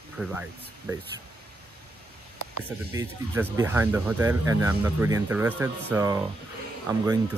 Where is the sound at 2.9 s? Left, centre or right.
Centre.